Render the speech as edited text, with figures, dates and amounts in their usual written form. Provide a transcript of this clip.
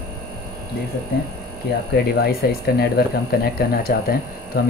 देख सकते हैं कि आपका डिवाइस है, इसका नेटवर्क हम कनेक्ट करना चाहते हैं तो हम।